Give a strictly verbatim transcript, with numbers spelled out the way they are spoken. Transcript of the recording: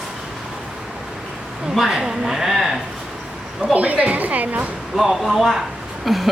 แหมเราบอกไม่เก่ง แขนเนาะ หลอกเราอะ